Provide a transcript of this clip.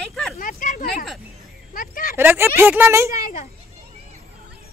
नहीं कर, मत कर, नहीं कर, मत कर। रख, ए, फेंकना नहीं। जाएगा।